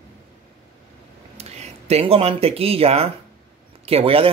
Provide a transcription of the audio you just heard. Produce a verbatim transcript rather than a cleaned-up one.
Tengo mantequilla que voy a dejar.